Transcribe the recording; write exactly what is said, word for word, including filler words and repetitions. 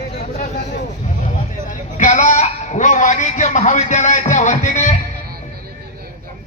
कला व वाणिज्य महाविद्यालयाच्या वतीने.